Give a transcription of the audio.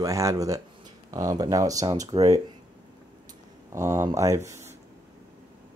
I had with it, but now it sounds great. I've